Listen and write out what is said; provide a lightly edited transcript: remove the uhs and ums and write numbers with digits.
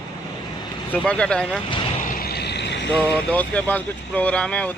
सुबह का टाइम है, तो दोस्त के पास कुछ प्रोग्राम है।